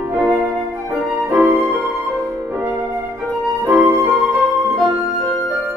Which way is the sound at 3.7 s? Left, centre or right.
Centre.